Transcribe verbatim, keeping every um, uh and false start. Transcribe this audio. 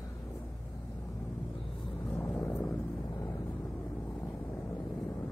(no speech)